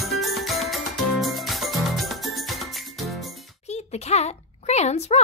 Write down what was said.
Pete the Cat crayons rocks.